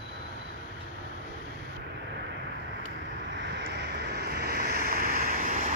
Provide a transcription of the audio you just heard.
(no speech)